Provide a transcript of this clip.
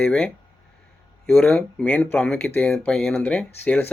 ಇವೆ. ಇವರ ಮೇನ್ ಪ್ರಾಮುಖ್ಯತೆ ಏನಪ್ಪ ಏನಂದರೆ ಸೇಲ್ಸ್.